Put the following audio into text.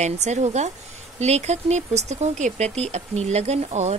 answer होगा, लेखक ने पुस्तकों के प्रति अपनी लगन और